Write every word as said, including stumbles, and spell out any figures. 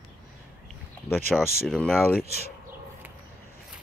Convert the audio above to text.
Let y'all see the mileage.